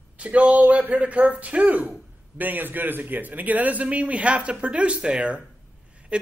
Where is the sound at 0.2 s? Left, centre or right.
Right.